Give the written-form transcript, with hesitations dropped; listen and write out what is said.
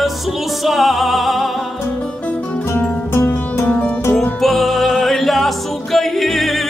Soluçar. O palhaço caiu.